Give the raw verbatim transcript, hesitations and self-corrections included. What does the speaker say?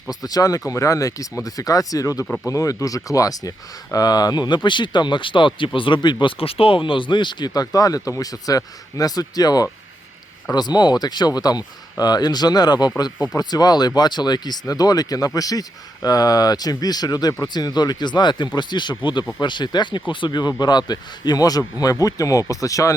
Постачальником реально якісь модифікації люди пропонують дуже класні. Е, ну, не пишіть там на кшталт, типу, зробіть безкоштовно, знижки і так далі, тому що це не суттєво розмова. От якщо ви там е, інженера попра- попрацювали і бачили якісь недоліки, напишіть. Е, чим більше людей про ці недоліки знає, тим простіше буде, по-перше, і техніку собі вибирати, і може в майбутньому постачальник.